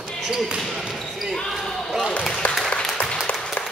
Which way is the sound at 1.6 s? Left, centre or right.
Centre.